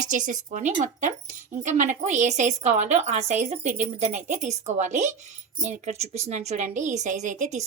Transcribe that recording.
చేసేసుకొని మొత్తం ఇంకా మనకు ఏ సైజు కావాలో ఆ సైజు పిండి ముద్దనైతే తీసుకోవాలి. నేను ఇక్కడ చూపిస్తున్నాను చూడండి, ఈ సైజ్ అయితే.